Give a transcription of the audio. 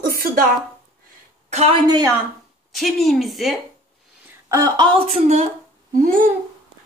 Isıda kaynayan kemiğimizi altını mum.